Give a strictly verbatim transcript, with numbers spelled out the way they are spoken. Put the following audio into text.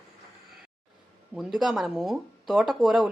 ముందుగా మనము తోటకూర.